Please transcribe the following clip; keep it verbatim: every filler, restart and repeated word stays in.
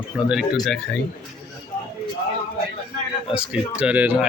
আপনাদের একটু দেখাই আজকে ইফতারের।